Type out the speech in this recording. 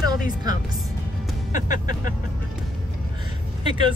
All these pumps. It goes